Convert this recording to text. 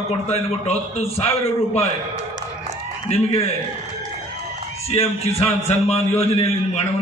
ಕೊಡ್ತಾ ಇದ್ದೀನಿ. ಒಟ್ಟು 10,000 ರೂಪಾಯಿ ನಿಮಗೆ ಸಿಎಂ ಕಿಸಾನ್ ಸನ್ಮಾನ್ ಯೋಜನೆಯಲ್ಲಿ ನಿಮ್ಗೆ ಹಣವನ್ನು.